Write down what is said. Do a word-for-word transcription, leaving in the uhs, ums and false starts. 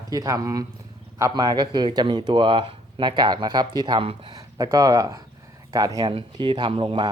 ที่ทำ up มาก็คือจะมีตัวหน้ากากนะครับที่ทำแล้วก็ การ์ดแฮนด์ที่ทำลงมา